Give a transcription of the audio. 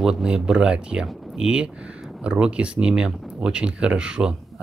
Водные братья. И Рокки с ними очень хорошо.